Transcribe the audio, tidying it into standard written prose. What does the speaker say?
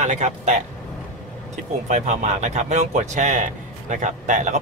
นะครับ แตะ ที่ปุ่มไฟผ่าหมากนะครับ ไม่ต้องกดแช่นะครับ แตะแล้วก็